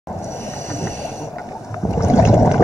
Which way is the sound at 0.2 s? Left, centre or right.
Left.